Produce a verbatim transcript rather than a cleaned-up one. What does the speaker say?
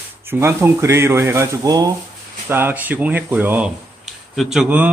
중간톤 그레이로 해가지고 싹 시공했고요. 이쪽은.